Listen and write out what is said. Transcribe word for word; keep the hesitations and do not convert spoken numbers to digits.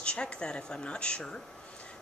Check that if I'm not sure.